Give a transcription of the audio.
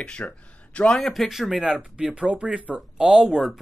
Picture. Drawing a picture may not be appropriate for all word